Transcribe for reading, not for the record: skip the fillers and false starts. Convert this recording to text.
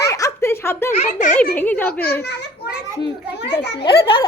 আস্তে, সাবধান সাবধান, এই ভেঙে যাবে। দাঁড়া, দাঁড়া।